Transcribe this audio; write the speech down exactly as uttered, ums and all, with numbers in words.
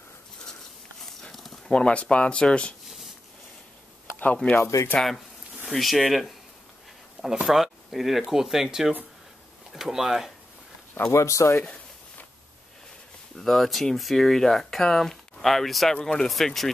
One of my sponsors, helping me out big time. Appreciate it. On the front, they did a cool thing too. I put my, my website, the team fury dot com. All right, we decided we're going to the fig tree.